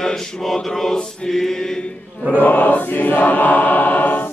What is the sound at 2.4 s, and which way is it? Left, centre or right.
Choir, left.